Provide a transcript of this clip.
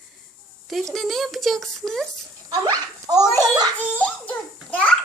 Defne, ne yapacaksınız? Ama o.